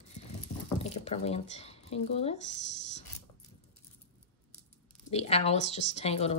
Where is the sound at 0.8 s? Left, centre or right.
Centre.